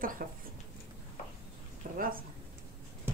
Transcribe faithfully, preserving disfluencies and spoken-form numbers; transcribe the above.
ترخف الراس.